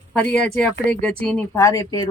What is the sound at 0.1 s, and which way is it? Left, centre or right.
Speech, centre.